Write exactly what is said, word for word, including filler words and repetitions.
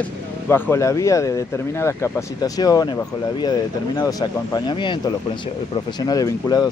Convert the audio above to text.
Bajo la vía de determinadas capacitaciones, bajo la vía de determinados acompañamientos, los profesionales vinculados.